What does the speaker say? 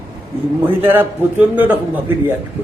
মহিলারা প্রচণ্ড রকমভাবে রিয়াক্ট।